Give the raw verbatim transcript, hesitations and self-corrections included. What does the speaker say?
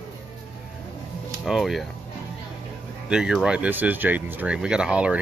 Oh, yeah. There, you're right. This is Jaden's dream. We got to holler at